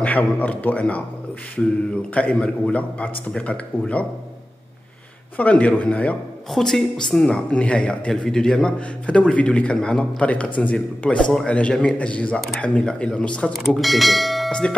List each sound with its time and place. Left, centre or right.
0.0 s a man's voice: left
2.3 s speech: centre
2.7 s a man's voice: left
5.4 s a man's voice: left
6.5 s speech: centre
7.3 s a man's voice: left
8.1 s a man's voice: centre
9.8 s a man's voice: centre
13.7 s speech: centre